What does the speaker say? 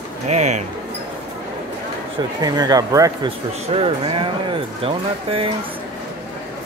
Man, should have came here and got breakfast for sure, man. Look at the donut things.